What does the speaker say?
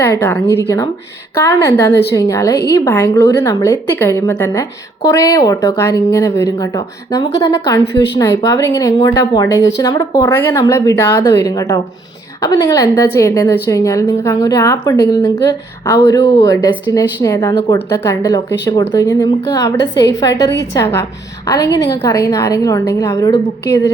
ആയിട്ട് അറിഞ്ഞിരിക്കണം. കാരണം എന്താണെന്ന് വെച്ച് കഴിഞ്ഞാൽ ഈ ബാംഗ്ലൂർ നമ്മൾ എത്തിക്കഴിയുമ്പോൾ തന്നെ കുറേ ഓട്ടോക്കാരിങ്ങനെ വരും കേട്ടോ. നമുക്ക് തന്നെ കൺഫ്യൂഷനായിപ്പോൾ അവരിങ്ങനെ എങ്ങോട്ടാണ് പോകേണ്ടതെന്ന് ചോദിച്ചാൽ നമ്മുടെ പുറകെ നമ്മളെ വിടാതെ വരും കേട്ടോ. അപ്പോൾ നിങ്ങൾ എന്താ ചെയ്യേണ്ടതെന്ന് വെച്ച് കഴിഞ്ഞാൽ നിങ്ങൾക്ക് അങ്ങനെ ഒരു ആപ്പ് ഉണ്ടെങ്കിൽ നിങ്ങൾക്ക് ആ ഒരു ഡെസ്റ്റിനേഷൻ ഏതാണെന്ന് കൊടുത്താൽ കറണ്ട് ലൊക്കേഷൻ കൊടുത്തു കഴിഞ്ഞാൽ നമുക്ക് അവിടെ സേഫായിട്ട് റീച്ച് ആകാം. അല്ലെങ്കിൽ നിങ്ങൾക്കറിയുന്ന ആരെങ്കിലും ഉണ്ടെങ്കിൽ അവരോട് ബുക്ക് ചെയ്ത്.